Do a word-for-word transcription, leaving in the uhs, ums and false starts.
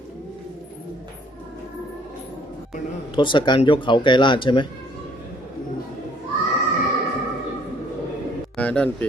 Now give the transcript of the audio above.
ทศกัณฐ์ยกเขาไกรลาศใช่ไหม ด้านปี